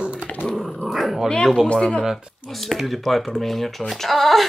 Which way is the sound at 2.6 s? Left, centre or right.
Centre.